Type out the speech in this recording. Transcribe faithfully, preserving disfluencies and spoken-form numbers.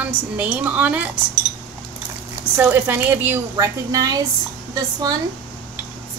Name on it. So if any of you recognize this one, it's